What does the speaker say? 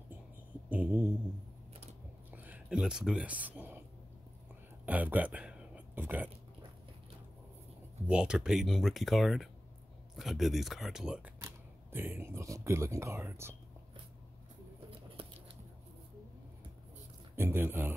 And let's look at this. I've got Walter Payton rookie card. Look how good these cards look. Those good looking cards. And then